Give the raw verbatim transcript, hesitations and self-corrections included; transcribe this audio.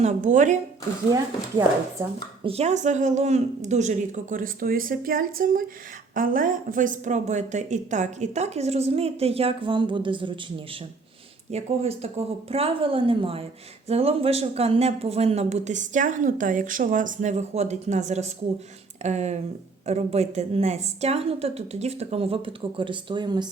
Наборі є п'яльця. Я загалом дуже рідко користуюся п'яльцями, але ви спробуєте і так, і так, і зрозумієте, як вам буде зручніше. Якогось такого правила немає. Загалом вишивка не повинна бути стягнута. Якщо у вас не виходить на зразку е, робити не стягнута, то тоді в такому випадку користуємося.